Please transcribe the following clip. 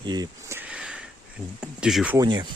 І Діжіфоні.